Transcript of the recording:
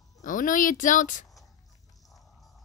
Oh, no, you don't.